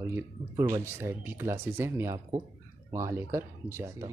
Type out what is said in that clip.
और ये ऊपर वाली साइड भी क्लासेस हैं, मैं आपको वहाँ लेकर जाता हूँ।